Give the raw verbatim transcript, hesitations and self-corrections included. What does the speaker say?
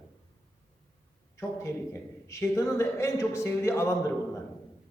Çok tehlikeli. Şeytanın da en çok sevdiği alandır bunlar.